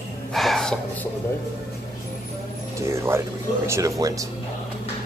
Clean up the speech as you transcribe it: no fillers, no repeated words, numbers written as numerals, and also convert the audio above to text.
Not sucking a foot a day. Dude, why did we should have went.